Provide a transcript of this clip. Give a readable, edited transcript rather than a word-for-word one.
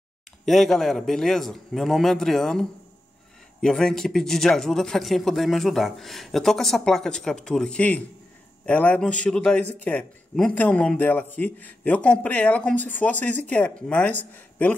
E aí galera, beleza? Meu nome é Adriano e eu venho aqui pedir de ajuda para quem puder me ajudar. Eu tô com essa placa de captura aqui, ela é no estilo da EasyCap. Não tem o nome dela aqui. Eu comprei ela como se fosse a EasyCap, mas pelo